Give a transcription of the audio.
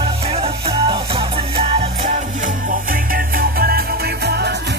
Feel the flow. Tonight I tell you what we can do whatever we want.